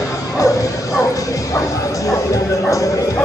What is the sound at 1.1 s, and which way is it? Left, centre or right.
Bow-wow, left.